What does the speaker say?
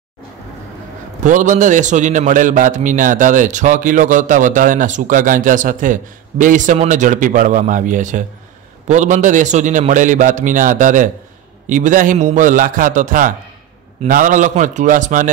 પોરબંદર એસઓજીને મળેલ બાતમીના આધારે 6 કિલો કરતાં વધારેના સૂકા ગાંજા સાથે બે ઈસમોને ઝડપી પાડવામાં આવ્યા છે. પોરબંદર એસઓજીને મળેલી બાતમીના આધારે ઇબ્રાહીમ ઉમર લાખા તથા નારાયણ લક્ષ્મણ ચુડાસમાને.